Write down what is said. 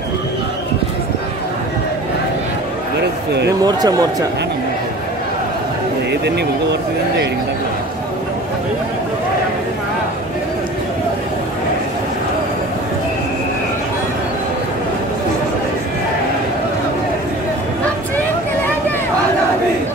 बरंच. नाही, मोर्चा मोर्चा. हा ना, मोर्चा. हे त्यांनी फक्त वरती त्यांचं हेडिंग टाकलं.